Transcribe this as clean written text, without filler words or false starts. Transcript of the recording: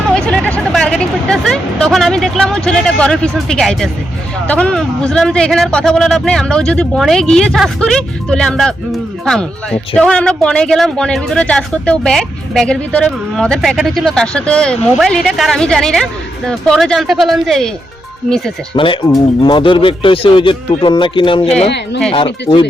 ওই ছেলেটার সাথে বার্গেনিং করতেছে, তখন আমি দেখলাম ওই ছেলেটা ঘরের পিছন থেকে আইতেছে। তখন বুঝলাম যে এখানে আর কথা বলার লাভ নেই, আমরা ওই যদি বনে গিয়ে চাষ করি তাহলে আমরা পামু। তখন আমরা বনে গেলাম, বনের ভিতরে চাষ করতে ব্যাগের ভিতরে মদের প্যাকেট ছিল, তার সাথে মোবাইল, এটা কার আমি জানি না, পরে জানতে পারলাম যে মিসেসের। মানে মদের ব্যাগটা হচ্ছে ওই যে টুটন না কি নাম যেন, হ্যাঁ। আর ওই।